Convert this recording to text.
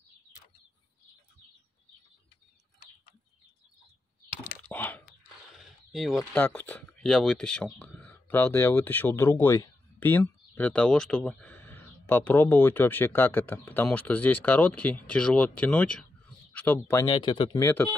И вот так вот я вытащил. Правда, я вытащил другой пин для того, чтобы попробовать вообще, как это. Потому что здесь короткий, тяжело тянуть, чтобы понять этот метод.